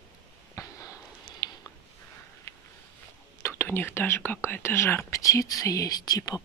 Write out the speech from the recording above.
Тут у них даже какая-то жар-птица есть, типа.